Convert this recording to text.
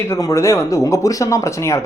இருக்கும் பொழுதே வந்து உங்க புருஷன் தான் பிரச்சனையா.